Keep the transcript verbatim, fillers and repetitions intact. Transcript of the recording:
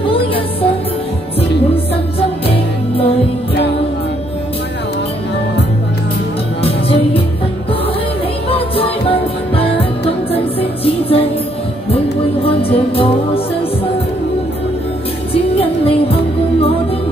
苦一生，沾滿心中的淚印。隨緣分過去，你不再問，不懂珍惜此際，每每看着我傷心，只因你看顧我的。